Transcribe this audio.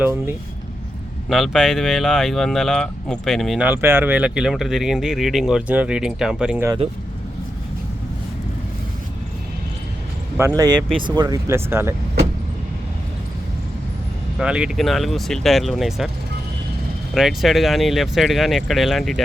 ఉంది. 45,538, 46,000 కిలోమీటర్ తిరిగింది. Reading original reading, tampering కాదు. బండ్ల ఏ పీస్ కూడా రీప్లేస్ కాలే. నాలుగిటికి నాలుగు సిల్ టైర్లు ఉన్నాయి sir. Right side కానీ లెఫ్ట్ సైడ్ కానీ ఎక్కడ ఎలాంటి.